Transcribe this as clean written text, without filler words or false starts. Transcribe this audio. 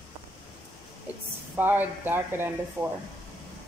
It's far darker than before.